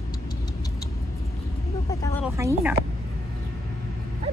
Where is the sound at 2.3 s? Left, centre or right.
Centre.